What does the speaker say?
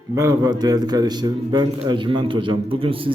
Merhaba değerli kardeşlerim, ben Ercüment Hocam. Bugün